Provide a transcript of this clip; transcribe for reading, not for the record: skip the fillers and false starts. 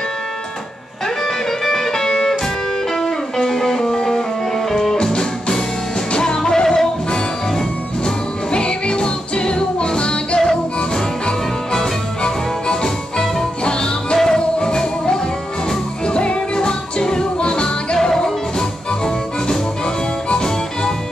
Come on, baby, want to wanna go. Come on, baby, want to wanna go.